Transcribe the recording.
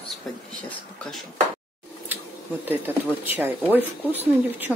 Господи, сейчас покажу. Вот этот вот чай. Ой, вкусный, девчонки.